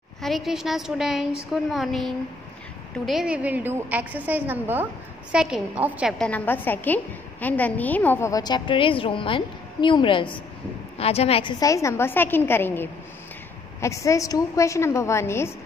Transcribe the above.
Hare Krishna students, good morning. Today we will do exercise number second of chapter number second and the name of our chapter is Roman numerals. आज हम exercise number second करेंगे। Exercise 2 question number 1 is,